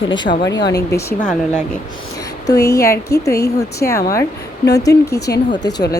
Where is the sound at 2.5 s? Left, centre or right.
Left.